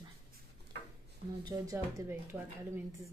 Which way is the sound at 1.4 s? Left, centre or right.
Centre.